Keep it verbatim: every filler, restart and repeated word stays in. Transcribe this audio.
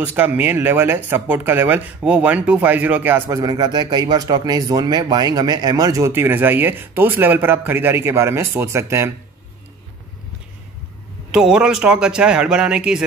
उसका main level है, support का लेवल, वो one two five zero के आसपास बनकर आता है। कई बार स्टॉक ने इस जोन में बाइंग हमें एमर्ज होती हुई नजर आई है, तो उस लेवल पर आप खरीदारी के बारे में सोच सकते हैं। तो ओवरऑल स्टॉक अच्छा है, हड़बड़ाने की।